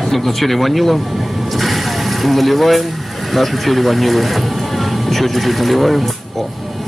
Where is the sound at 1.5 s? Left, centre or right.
Centre.